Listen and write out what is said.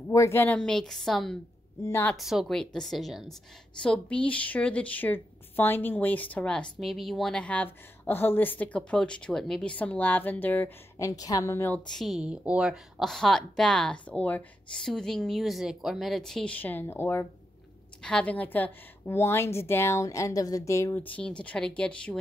We're going to make some not so great decisions. So be sure that you're finding ways to rest. Maybe you want to have a holistic approach to it. Maybe some lavender and chamomile tea, or a hot bath, or soothing music, or meditation, or having like a wind down end of the day routine to try to get you